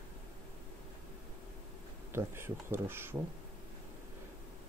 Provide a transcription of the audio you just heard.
Так, все хорошо.